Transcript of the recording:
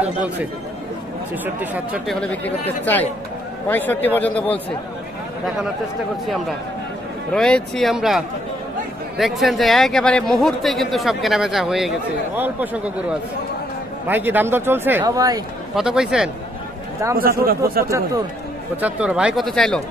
বলছে 66 67 হলে বিক্রি করতে চাই, 65 পর্যন্ত বলছে। দেখানোর চেষ্টা করছি আমরা, রয়েছি আমরা। দেখছেন যে একেবারে মুহূর্তেই কিন্তু সব কেনা বেচা হয়ে গেছে, অল্প সংখ্যক গরু আছে। ভাই কি দাম দর চলছে? হ্যাঁ ভাই। কত কইছেন? দাম 75। 75। ভাই কত চাইলো?